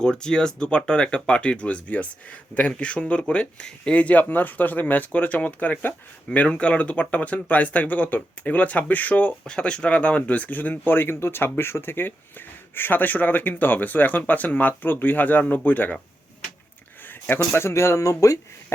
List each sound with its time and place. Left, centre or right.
0.0 s speech: centre; by 9.3 s left
9.5 s speech: centre
17.1 s speech: left